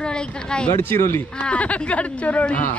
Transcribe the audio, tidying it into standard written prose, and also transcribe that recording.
का काय? गडचिरोली. हा, गडचिरोली. हा.